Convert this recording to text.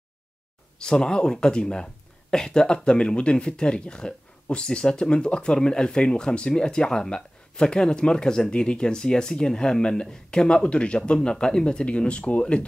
صنعاء القديمة إحدى أقدم المدن في التاريخ، أسست منذ أكثر من 2500 عام، فكانت مركزا دينيا سياسيا هاما، كما أدرجت ضمن قائمة اليونسكو.